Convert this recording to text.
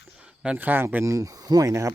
ด้านข้างเป็นห้วยนะครับ